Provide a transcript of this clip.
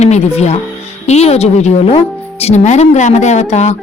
మీ దివ్య. ఈరోజు వీడియోలో చినమిరం గ్రామదేవత